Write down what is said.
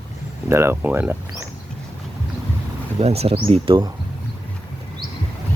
Dalawa kong anak. Diba, ang sarap dito.